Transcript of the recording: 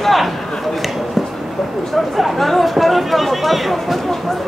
Хорош, хорош, Рома, пошел, пошел, пошел.